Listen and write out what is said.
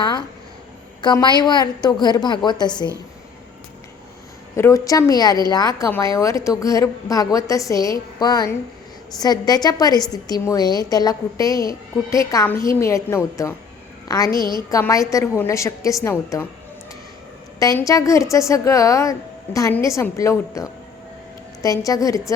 कमाईवर तो घर भागवत असे. रोजच्या मिळालेल्या कमाईवर तो घर भागवत असे. पण सध्याच्या परिस्थितीमुळे त्याला कुठे कुठे कामही मिळत नव्हतं आणि कमाई तर होणं शक्यच नव्हतं. त्यांच्या घरचं सगळं धान्य संपलं होतं. त्यांच्या घरचं.